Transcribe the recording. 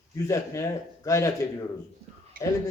Düzeltmeye gayret ediyoruz. Elimiz